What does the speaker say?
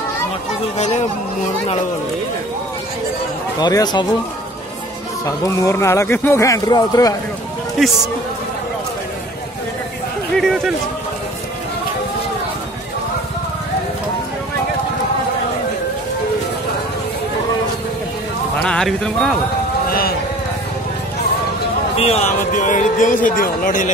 ମଟର soup ଖାଇଲେ ମୁହଁରୁ ନାଳ ଗଲେ। କରିବା ସବୁ ସବୁ ମୁହଁରୁ ନାଳ କି ମୋ ଗାଣ୍ଡିରୁ ଆଉଥରେ ବାହାରିବ। ଇସ୍, ଭିଡ଼ିଓ ଚାଲିଛି। ବାଣ ଆରି ଭିତରେ ମରା ହବ। ଦିଅ, ଆମ ଦିଅ, ଏଠି ଦିଅ, ସେ ଦିଅ ଲଢେଇ।